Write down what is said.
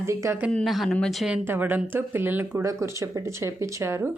అది కాక నిన్న హనుమ జయంతి అవ్వడంతో పిల్లల్ని కూడా కూర్చోపెట్టి చేపించారు.